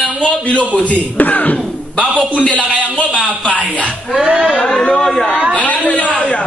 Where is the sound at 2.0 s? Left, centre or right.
Right.